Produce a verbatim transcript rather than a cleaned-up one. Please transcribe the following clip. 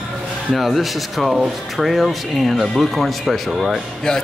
Now this is called Trails End, a blue corn special, right? Yeah.